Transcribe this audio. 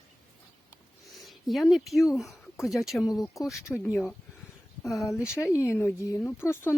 Я не п'ю козяче молоко щодня, а лише іноді. Ну, просто.